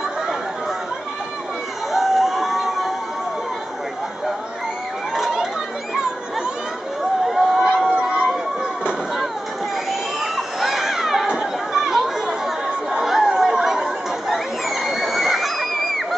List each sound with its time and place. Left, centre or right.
1.9 s crowd: centre
5.1 s chatter: centre
7.2 s a sound: centre
7.6 s a sound: centre
10.2 s crowd: centre
11.2 s chatter: centre